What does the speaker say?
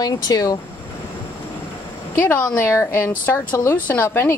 Going to get on there and start to loosen up any